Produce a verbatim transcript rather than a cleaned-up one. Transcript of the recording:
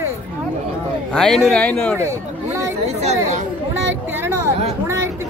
ஐநூறு ஐநூறு. மூணாயிரத்தி மூணாயிரத்தி இரநூறு, மூணாயிரத்தி.